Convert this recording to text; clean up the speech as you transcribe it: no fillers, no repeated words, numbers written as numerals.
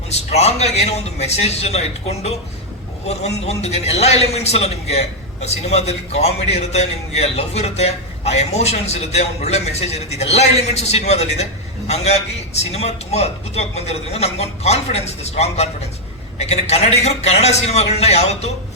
ಒಂದು ಸ್ಟ್ರಾಂಗ್ ಆಗಿ ಏನೋ ಒಂದು ಮೆಸೇಜ್ ನ ಇಟ್ಕೊಂಡು ಒಂದು ಎಲ್ಲಾ ಎಲಿಮೆಂಟ್ಸ್ ಅಲ್ಲೂ ನಿಮ್ಗೆ ಸಿನಿಮಾದಲ್ಲಿ ಕಾಮಿಡಿ ಇರುತ್ತೆ, ನಿಮ್ಗೆ ಲವ್ ಇರುತ್ತೆ, ಆ ಎಮೋಷನ್ಸ್ ಇರುತ್ತೆ, ಒಂದು ಒಳ್ಳೆ ಮೆಸೇಜ್ ಇರುತ್ತೆ. ಇದೆಲ್ಲ ಎಲಿಮೆಂಟ್ಸ್ ಸಿನಿಮಾದಲ್ಲಿದೆ. ಹಂಗಾಗಿ ಸಿನಿಮಾ ತುಂಬಾ ಅದ್ಭುತವಾಗಿ ಬಂದಿರೋದ್ರಿಂದ ನಮ್ಗೊಂದು ಕಾನ್ಫಿಡೆನ್ಸ್ ಇದೆ, ಸ್ಟ್ರಾಂಗ್ ಕಾನ್ಫಿಡೆನ್ಸ್. ಯಾಕಂದ್ರೆ ಕನ್ನಡಿಗರು ಕನ್ನಡ ಸಿನಿಮಾಗಳನ್ನ ಯಾವತ್ತು.